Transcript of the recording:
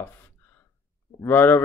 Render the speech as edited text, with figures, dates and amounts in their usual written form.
Right over.